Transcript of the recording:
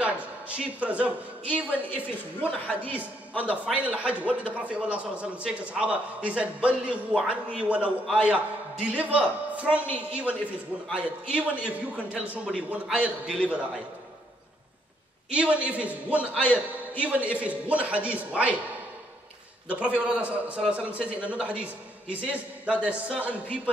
Sheep preserved. Even if it's one hadith on the final Hajj, what did the Prophet ﷺ say to Sahaba? He said, Ballighu anni walau ayah. Deliver from me even if it's one ayat. Even if you can tell somebody one ayat, deliver the ayat. Even if it's one ayat, even if it's one hadith. Why? The Prophet ﷺ says in another hadith, he says that there's certain people